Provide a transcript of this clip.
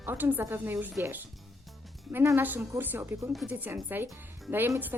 O czym zapewne już wiesz. My na naszym kursie opiekunki dziecięcej dajemy Ci